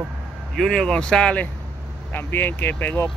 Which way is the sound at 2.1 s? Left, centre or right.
Left.